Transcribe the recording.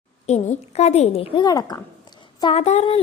ഇനി കഥയിലേക്ക് കടക്കാം. സാധാരണ.